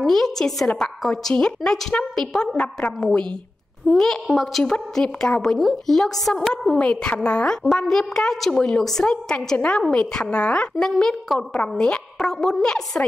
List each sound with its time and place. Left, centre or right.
0.0 s a woman's voice: centre
6.8 s a woman's voice: centre